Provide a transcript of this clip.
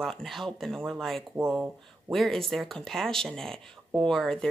out and help them. And we're like, well, where is their compassion at? Or their